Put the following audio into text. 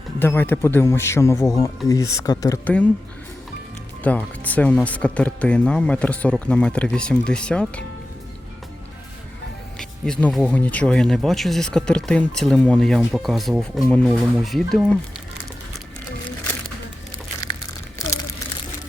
Давайте подивимося, що нового із скатертин. Так, це у нас скатертина 1,40 м на 1,80 м. Із нового нічого я не бачу зі скатертин. Ці лимони я вам показував у минулому відео.